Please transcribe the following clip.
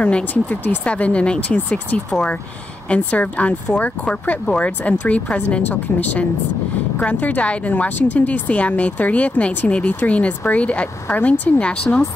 From 1957 to 1964 and served on 4 corporate boards and 3 presidential commissions. Gruenther died in Washington, D.C. on May 30th, 1983, and is buried at Arlington National